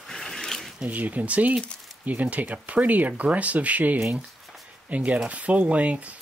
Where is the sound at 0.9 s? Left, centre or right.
Right.